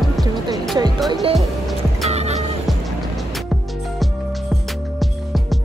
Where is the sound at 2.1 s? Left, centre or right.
Right.